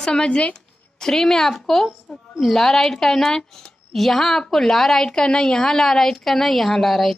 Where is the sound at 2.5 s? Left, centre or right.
Centre.